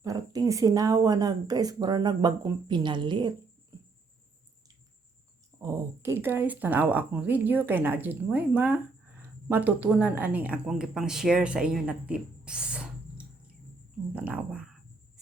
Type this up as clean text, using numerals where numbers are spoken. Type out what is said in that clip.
Parting sinawa na, guys, mura nagbagong pinalit. Okay guys, tanawa akong video kay naa jud mo'y matutunan aning akong gipang share sa inyo na tips. Tanawa.